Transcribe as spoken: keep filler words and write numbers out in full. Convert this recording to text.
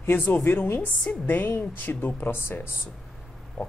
Resolver um incidente do processo.